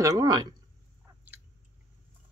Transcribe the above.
They're alright.